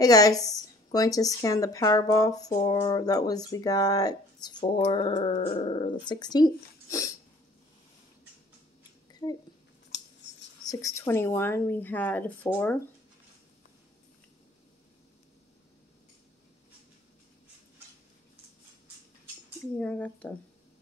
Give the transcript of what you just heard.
Hey guys, going to scan the Powerball for, that was, we got for the 16th. Okay, 621, we had 4. Yeah, I got the.